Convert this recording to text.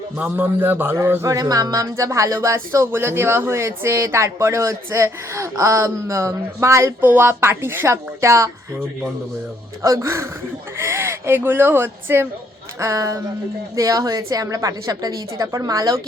মাম্মাম যা ভালোবাসে। তারপরে মাম্মাম যা ভালোবাসতো ওগুলো দেওয়া হয়েছে। তারপরে হচ্ছে মালপোয়া, পাটিসাপটা, বন্ধ করে দাও। এগুলো হচ্ছে দেওয়া হয়েছে। আমরা পাটিসাপটা দিয়েছি। তারপর মালাও।